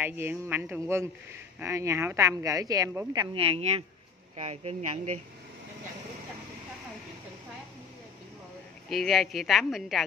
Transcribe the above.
Đại diện Mạnh Thường Quân, nhà hảo tâm gửi cho em 400.000 nha. Rồi cưng nhận đi. Em nhận 400, cũng cảm ơn chị Trần Phát với chị Mười. Chị Tám Minh Trần.